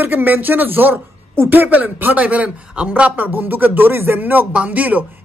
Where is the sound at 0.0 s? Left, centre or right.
Right.